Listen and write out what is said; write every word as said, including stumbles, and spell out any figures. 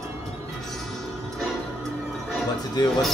What to do, what